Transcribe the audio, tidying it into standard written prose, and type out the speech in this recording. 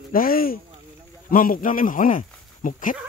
Đấy. Mà một năm em hỏi nè, một khách.